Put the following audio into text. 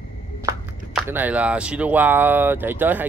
Cái này là Shindaiwa chạy tới 2.